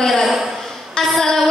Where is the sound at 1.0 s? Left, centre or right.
Centre.